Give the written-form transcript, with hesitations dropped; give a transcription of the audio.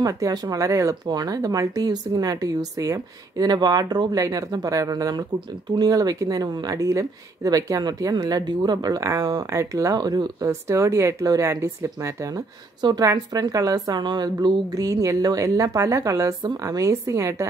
അത്യാവശ്യം വളരെ എളുപ്പമാണ്. ഇത് മൾട്ടി യൂസിങ്ങിനായിട്ട് യൂസ് ചെയ്യാം. ഇതിനെ വാർഡ്രോബ് ലൈനർ എന്നും പറയാറുണ്ട്. നമ്മൾ തുണികൾ വെക്കുന്നതിന് അടിയിലും ഇത് വെക്കാൻ നോക്കിയാൽ നല്ല ഡ്യൂറബിൾ ആയിട്ടുള്ള ഒരു സ്റ്റേഡി ആയിട്ടുള്ള ഒരു anti slip മാറ്റാണ്. So transparent കളേഴ്സാണോ, blue, green, yellow, എല്ലാ പല കളേഴ്സും അമേസിംഗ് ആയിട്ട്.